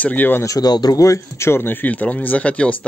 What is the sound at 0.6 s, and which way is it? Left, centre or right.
Speech, left.